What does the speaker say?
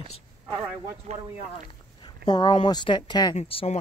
All right, what are we on? We're almost at 10, so.